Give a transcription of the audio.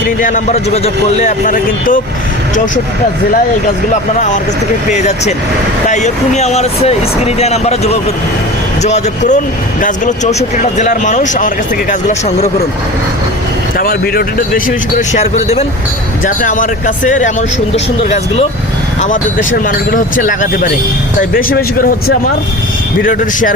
স্ক্রিনে দেওয়া নাম্বারে যোগাযোগ করলে আপনারা কিন্তু 64টা জেলায় এই গাছগুলো আপনারা আমার কাছ থেকে পেয়ে যাচ্ছেন। তাই এক্ষুনি আমার হচ্ছে স্ক্রিনে দেওয়া নাম্বারে যোগাযোগ করুন, গাছগুলো 64টা জেলার মানুষ আমার কাছ থেকে গাছগুলো সংগ্রহ করুন। তা আমার ভিডিওটি বেশি বেশি করে শেয়ার করে দেবেন, যাতে আমার কাছে এমন সুন্দর সুন্দর গাছগুলো আমাদের দেশের মানুষগুলো হচ্ছে লাগাতে পারে। তাই বেশি বেশি করে হচ্ছে আমার ভিডিওটি শেয়ার।